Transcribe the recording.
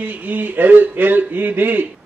E L L E D.